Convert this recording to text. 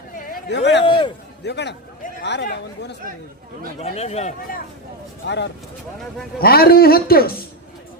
ದೇವಗಣ, ದೇವಗಣ, ಆರಲ್ಲ, ಒಂದು ಬೋನಸ್ ಬಂದಿದೆ. 6-6. 6-10.